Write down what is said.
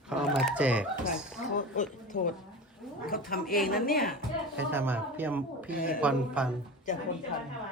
เขาเอามาแจก โทษโอ๊ยโทษเขาทำเองนะเนี่ย ใครทำอ่ะพี่พรพันธ์ จากคนพัน